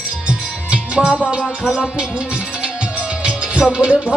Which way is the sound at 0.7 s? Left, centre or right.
Right.